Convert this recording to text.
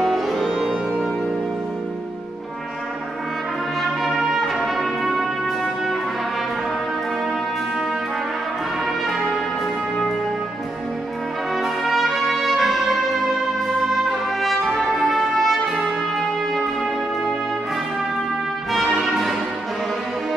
(no speech)